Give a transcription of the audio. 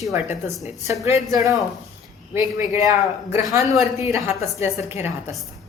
वाटतच नाहीत. सगळेच जण वेगवेगळ्या ग्रहांवरती राहत असल्यासारखे राहत असतात.